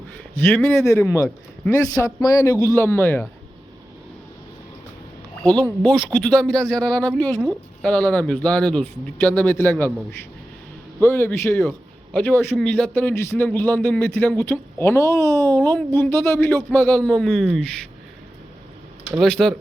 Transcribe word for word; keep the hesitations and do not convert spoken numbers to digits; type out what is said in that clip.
Yemin ederim bak. Ne satmaya ne kullanmaya. Oğlum boş kutudan biraz yararlanabiliyoruz mu? Yararlanamıyoruz. Lanet olsun. Dükkanda metilen kalmamış. Böyle bir şey yok. Acaba şu milattan öncesinden kullandığım metilen kutum. Ana oğlum bunda da bir lokma kalmamış. Arkadaşlar.